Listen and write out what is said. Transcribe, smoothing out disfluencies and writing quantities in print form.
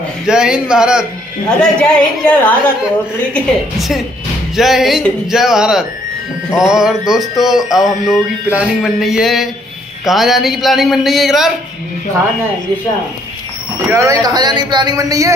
जय हिंद भारत। अरे जय हिंद जय भारत, ठीक है। जय हिंद जय भारत। और दोस्तों अब हम लोगों की प्लानिंग बन रही है, कहाँ जाने की प्लानिंग बन रही है इकरार? खाना है निशा। इकरार भाई कहाँ जाने की प्लानिंग बन रही है?